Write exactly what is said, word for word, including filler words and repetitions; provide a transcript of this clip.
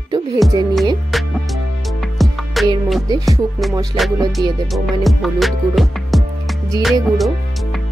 একটু ভেজে নিয়ে এর মধ্যে শুকনো মশলাগুলো দিয়ে দেব, মানে হলুদ গুঁড়ো, জিরে গুঁড়ো।